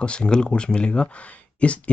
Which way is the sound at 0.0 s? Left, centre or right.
Centre.